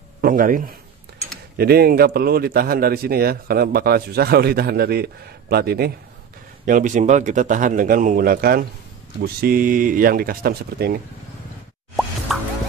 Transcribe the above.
Longgarin. Jadi nggak perlu ditahan dari sini ya, karena bakalan susah kalau ditahan dari plat ini. Yang lebih simpel kita tahan dengan menggunakan busi yang di custom seperti ini.